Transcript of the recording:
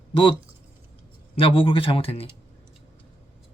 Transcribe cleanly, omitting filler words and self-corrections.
너 내가 뭐 그렇게 잘못했니?